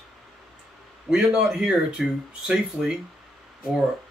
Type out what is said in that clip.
We are not here to safely or